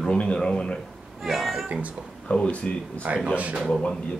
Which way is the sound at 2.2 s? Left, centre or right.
Left.